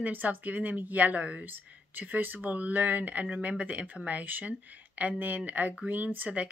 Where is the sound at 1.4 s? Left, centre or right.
Right.